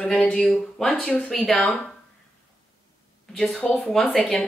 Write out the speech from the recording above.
We're gonna do 1, 2, 3 down. Just hold for 1 second.